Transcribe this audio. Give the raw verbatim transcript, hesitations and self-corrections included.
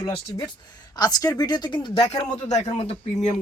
চলে আসছি ভিউয়ার্স। আজকের ভিডিওতে কিন্তু দেখার মতো দেখার মতো প্রিমিয়াম।